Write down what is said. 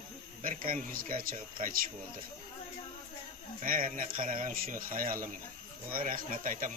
Bir kam yuzga chiqib qaytish bo'ldi. Barina qaragan shu hayolim. Uga rahmat aytaman.